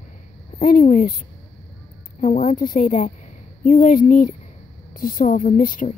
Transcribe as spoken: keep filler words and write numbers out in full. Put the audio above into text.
Anyways, I want to say that you guys need to solve a mystery.